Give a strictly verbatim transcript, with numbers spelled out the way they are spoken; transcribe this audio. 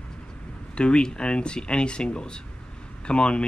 Three. I didn't see any singles. Come on,